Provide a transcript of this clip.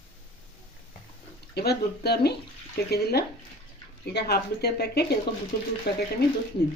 এবার দুধটা আমি কেটে দিলাম। এটা half litre packet, এরকম দুটো দুধ প্যাকেট আমি দুধ নিচ্ছি।